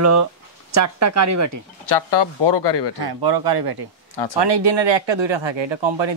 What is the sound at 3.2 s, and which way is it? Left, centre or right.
Speech, right.